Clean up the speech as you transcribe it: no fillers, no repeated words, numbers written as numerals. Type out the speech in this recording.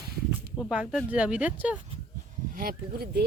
ও বাগদার যাবি দেখছো? হ্যাঁ, পুকুরে।